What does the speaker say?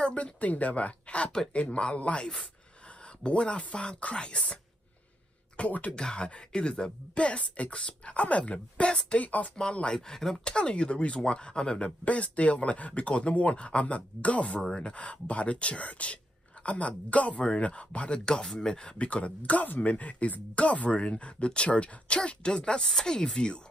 Thing that ever happened in my life. But when I find Christ, glory to God, it is the best, I'm having the best day of my life. And I'm telling you the reason why I'm having the best day of my life. Because number one, I'm not governed by the church. I'm not governed by the government, because the government is governing the church. Church does not save you.